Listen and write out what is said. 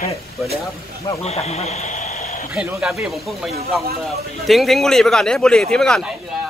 เปิดเลยครับ เมื่อกูรู้จักมึงไหม ไม่รู้กันพี่ผมเพิ่งมาอยู่ช่องเมื่อปี ทิ้งบุหรี่ไปก่อนดิบุหรี่ทิ้งไปก่อน ไหลเรือ